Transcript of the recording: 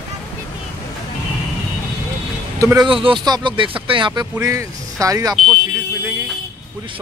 तो मेरे दोस्तों आप लोग देख सकते हैं यहाँ पे पूरी सारी आपको सीडीज मिलेंगी, पूरी।